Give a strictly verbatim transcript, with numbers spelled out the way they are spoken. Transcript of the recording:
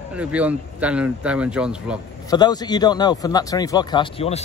And it'll be on Dan and, Dan and John's vlog. For those that you don't know, from that Tony Vlogcast, you want to